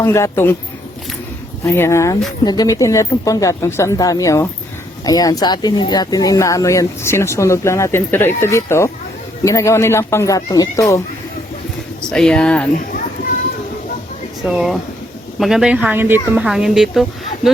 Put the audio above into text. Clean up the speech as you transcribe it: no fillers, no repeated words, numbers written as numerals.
Panggatong. Ayan. Gagamitin nila itong panggatong. Sa ang dami, oh. Ayan. Sa atin, hindi natin inaano yan. Sinusunog lang natin. Pero ito dito, ginagawa nilang panggatong ito. So, ayan. So, maganda yung hangin dito. Mahangin dito. Doon.